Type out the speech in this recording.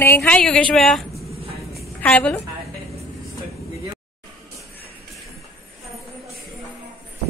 हाय योगेश भैया, हाय बोलो।